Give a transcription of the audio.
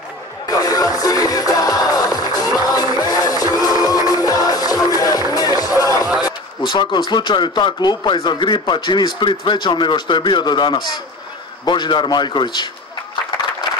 U svakom slučaju ta klupa iznad Gripa čini Split većom nego što je bio do danas. Božidar Maljković.